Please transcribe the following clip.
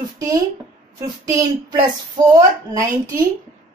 15, 15 plus 4, 19.